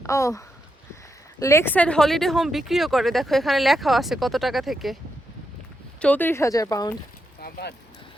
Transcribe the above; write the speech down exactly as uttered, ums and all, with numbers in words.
ও, lake side holiday home বিক্রিও করে। দেখো, এখানে লেখা আছে কত টাকা থেকে, চৌত্রিশ হাজার পাউন্ড।